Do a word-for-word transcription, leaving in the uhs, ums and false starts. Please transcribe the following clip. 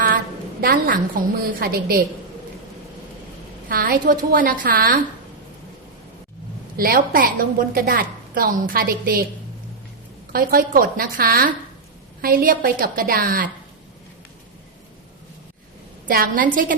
ด้านหลังของมือค่ะเด็กๆ ทาให้ทั่วๆนะคะ แล้วแปะลงบนกระดาษกล่องค่ะเด็กๆ ค่อยๆกดนะคะ ให้เรียบไปกับกระดาษ จากนั้นใช้กรร